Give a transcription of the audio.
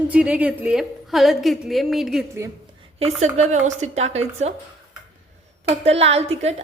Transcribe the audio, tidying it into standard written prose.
जिरे घेतली आहे, हळद घेतली आहे, मीठ घेतली आहे. हे सगळं व्यवस्थित टाकायचं. फक्त लाल तिखट.